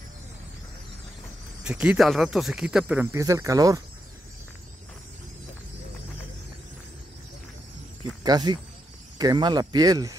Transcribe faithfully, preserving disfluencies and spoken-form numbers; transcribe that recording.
Se quita, al rato se quita, pero empieza el calor, que casi quema la piel.